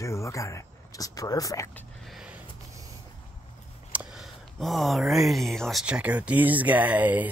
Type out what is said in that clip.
Dude, look at it. Just perfect. Alrighty, let's check out these guys.